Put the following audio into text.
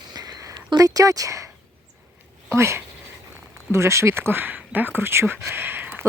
Летять. Ой, дуже швидко, да, кручу.